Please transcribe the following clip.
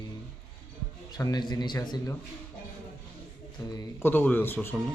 স্বর্ণের জিনিস আছিল। তো কত করে আছে স্বর্ণ?